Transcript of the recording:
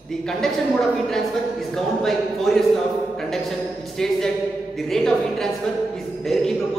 The conduction mode of heat transfer is governed by Fourier's law of conduction, which states that the rate of heat transfer is directly proportional.